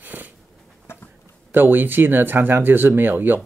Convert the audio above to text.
的危机呢，常常就是没有用。